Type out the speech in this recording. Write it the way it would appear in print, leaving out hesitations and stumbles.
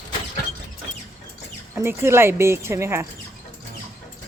อันนี้คือไหลเบรกใช่ไหมคะ